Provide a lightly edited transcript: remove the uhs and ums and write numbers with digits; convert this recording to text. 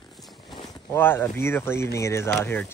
What a beautiful evening it is out here.